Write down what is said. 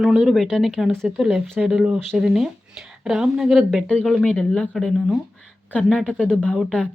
ನೋಡಿದ್ರು ಬೆಟ್ಟನೇ ಕಾಣಿಸ್ತಿತ್ತು. ಲೆಫ್ಟ್ ಸೈಡಲ್ಲೂ ಅಷ್ಟೇ. ರಾಮನಗರದ ಬೆಟ್ಟಗಳ ಮೇಲೆ ಎಲ್ಲ ಕಡೆನೂ ಕರ್ನಾಟಕದ ಬಾವುಟ.